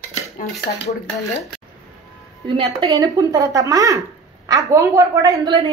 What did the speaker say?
ఎంత చక్కగా ఉడికిపోయిందో. ఇది మెత్తగా ఎనుపుకున్న తర్వాత అమ్మా ఆ గోంగూర కూడా ఇందులోనే.